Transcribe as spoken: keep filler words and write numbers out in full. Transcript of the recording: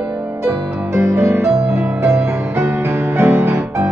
(no speech)